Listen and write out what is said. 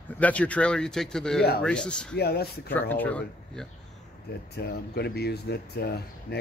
That's your trailer you take to the races? Yeah, that's the car hauler. Trailer. Yeah. That I'm going to be using it next.